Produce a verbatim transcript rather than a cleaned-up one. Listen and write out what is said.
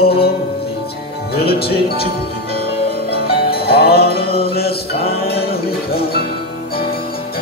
Leaves will it take to believe autumn has finally come?